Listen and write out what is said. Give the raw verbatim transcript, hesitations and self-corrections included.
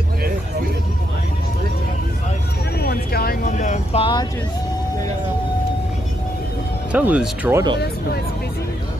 Everyone's going on the barges. Tell this dry dock. That's why it's busy.